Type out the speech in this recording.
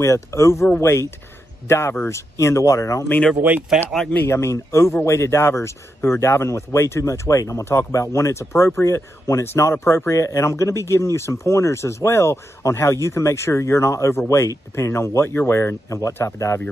With overweight divers in the water. And I don't mean overweight fat like me. I mean overweighted divers who are diving with way too much weight. And I'm going to talk about when it's appropriate, when it's not appropriate, and I'm going to be giving you some pointers as well on how you can make sure you're not overweight depending on what you're wearing and what type of dive you're